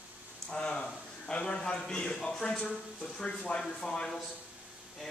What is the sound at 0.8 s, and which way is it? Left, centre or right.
A man's voice, centre.